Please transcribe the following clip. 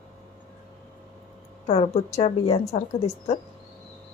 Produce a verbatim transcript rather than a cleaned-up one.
टरबूजच्या बियांसारखं दिसतं.